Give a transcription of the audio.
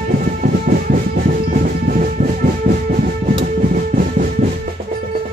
(no speech)